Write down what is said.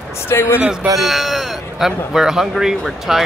Stay with us, buddy. We're hungry, we're tired.